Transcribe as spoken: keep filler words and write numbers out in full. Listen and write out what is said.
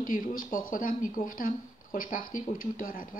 دیروز با خودم می‌گفتم خوشبختی وجود دارد.